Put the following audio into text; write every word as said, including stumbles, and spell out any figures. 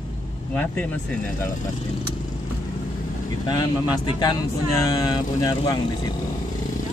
Mati mesinnya kalau pas ini. Kita memastikan punya punya ruang di situ.